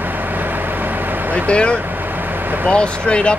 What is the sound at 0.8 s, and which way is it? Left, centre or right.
Vehicle, right.